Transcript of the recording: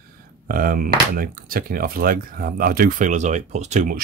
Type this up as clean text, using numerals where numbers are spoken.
And then taking it off the leg. I do feel as though it puts too much